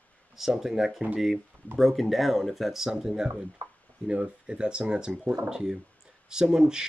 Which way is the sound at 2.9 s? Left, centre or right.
Centre.